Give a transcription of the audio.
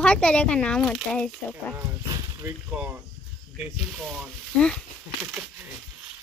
बहुत तरह का नाम होता है इस सब का। स्वीट कॉर्न, देसी कॉर्न।